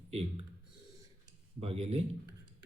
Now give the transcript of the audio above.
1 भागिले.